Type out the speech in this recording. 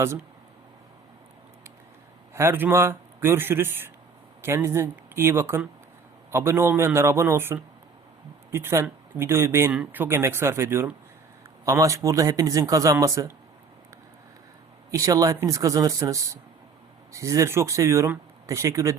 Lazım. Her cuma görüşürüz. Kendinize iyi bakın. Abone olmayanlar abone olsun. Lütfen videoyu beğenin. Çok emek sarf ediyorum. Amaç burada hepinizin kazanması. İnşallah hepiniz kazanırsınız. Sizleri çok seviyorum. Teşekkür ederim.